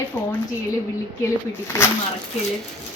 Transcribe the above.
Phone ചെയ്യല്, വിളിക്കല്, പിടിക്കല്, മറക്കല്.